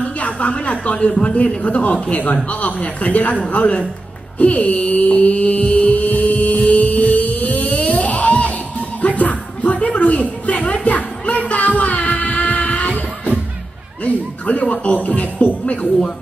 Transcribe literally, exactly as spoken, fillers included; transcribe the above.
มึงอยากฟังไหมล่ะก่อนอื่นพรเทพเนี่ยเขาต้องออกแขกก่อน เอาออกแขก สัญลักษณ์ของเขาเลย เฮ้ ขจักพรเทพมาดูอีกแสงแล้วจ้ะไม่ตาหวาน นี่เขาเรียกว่าออกแขกปลุกไม่ครัว